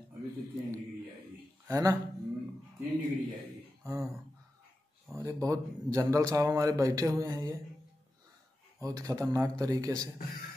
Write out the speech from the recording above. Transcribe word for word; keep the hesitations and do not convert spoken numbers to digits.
अभी तो तीन डिग्री आई है ना, तीन डिग्री आई। हाँ, और ये बहुत जनरल साहब हमारे बैठे हुए हैं, ये बहुत खतरनाक तरीके से।